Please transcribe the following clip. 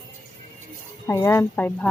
Ayan, 500.